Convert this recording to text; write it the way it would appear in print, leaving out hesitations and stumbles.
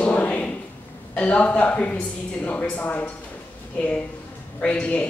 Morning. A love that previously did not reside here radiates.